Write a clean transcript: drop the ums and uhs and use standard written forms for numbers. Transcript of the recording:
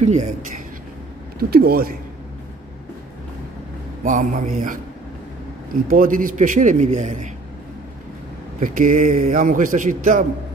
Più niente, tutti vuoti. Mamma mia, un po' di dispiacere mi viene, perché amo questa città.